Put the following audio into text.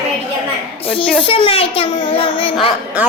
ശിശു മേടിക്കാൻ. ആ.